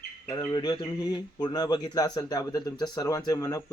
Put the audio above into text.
तर व्हिडिओ तुम्ही पूर्ण बघितला असेल त्याबद्दल तुमच्या सर्वांचे.